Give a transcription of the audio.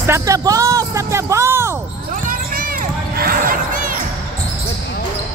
Stop that ball! Stop that ball! Don't let him in! Don't let him in!